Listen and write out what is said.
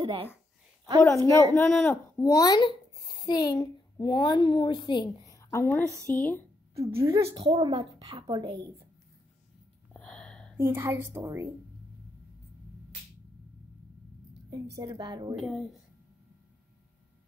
Today. Hold on. No. One thing. One more thing. I want to see. Dude, you just told him about Papa Dave. The entire story. And you said a bad word. Guys.